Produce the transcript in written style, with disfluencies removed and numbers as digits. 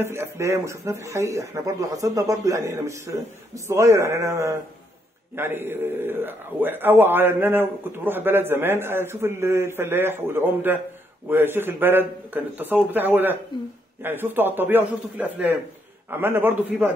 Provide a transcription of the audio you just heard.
في الأفلام وشفناه في الحقيقة. إحنا برضو حصلنا برضو، يعني أنا مش صغير، يعني أنا يعني اوعى على ان أنا كنت بروح البلد زمان أشوف الفلاح والعمده وشيخ البلد، كان التصور بتاعي هو ده. يعني شفته على الطبيعة وشفته في الأفلام. عملنا برضو في بعد.